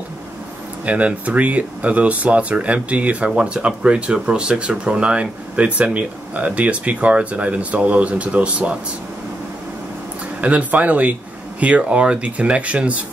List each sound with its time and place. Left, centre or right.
0.8 s speech: centre
10.4 s speech: centre